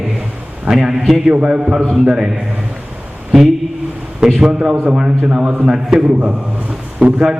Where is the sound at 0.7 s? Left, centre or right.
Centre.